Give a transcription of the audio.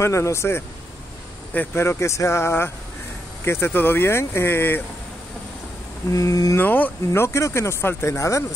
Bueno, no sé. Espero que esté todo bien. No creo que nos falte nada.